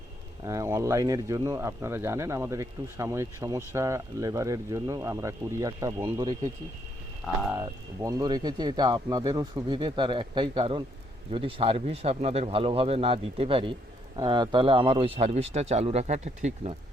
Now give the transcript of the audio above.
অনলাইনের জন্য আপনারা জানেন আমাদের একটু সাময়িক সমস্যা, লেবারের জন্য আমরা কুরিয়ারটা বন্ধ রেখেছি। আর বন্ধ রেখেছি এটা আপনাদেরও সুবিধে, তার একটাই কারণ, যদি সার্ভিস আপনাদের ভালোভাবে না দিতে পারি তাহলে আমার ওই সার্ভিসটা চালু রাখাটা ঠিক নয়।